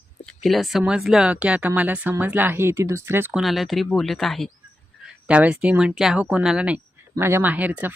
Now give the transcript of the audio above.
तिला समजलं की आता मला समजलं आहे, ती दुसऱ्याच कोणाला तरी बोलत आहे. त्यावेळेस ती म्हटली, अहो कोणाला नाही, माझ्या माहेरचा.